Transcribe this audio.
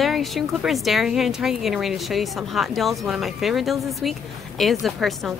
There, Extreme Clippers, Darrah here in Target, getting ready to show you some hot deals. One of my favorite deals this week is the personal